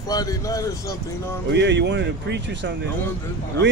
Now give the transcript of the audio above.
Friday night or something, you know what I mean? Oh yeah, you wanted to preach or something? We